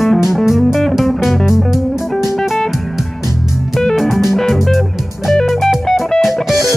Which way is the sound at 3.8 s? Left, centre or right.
Centre.